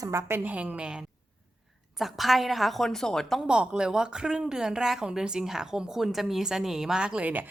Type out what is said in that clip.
สำรับเป็น Hangman จากไพ่นะคะ คนโสดต้องบอกเลยว่าครึ่งเดือนแรกของเดือนสิงหาคมคุณจะมีเสน่ห์มากเลยเนี่ย